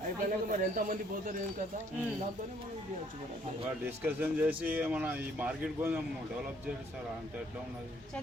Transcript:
అయిపోయినాక మరి ఎంతమంది పోతారు, ఏం కదా, దాంతోనే మనం చేయొచ్చు మరి. డిస్కషన్ చేసి మన ఈ మార్కెట్ కొంచెం డెవలప్ చేయండి సార్. అంత ఎట్లా ఉన్నది?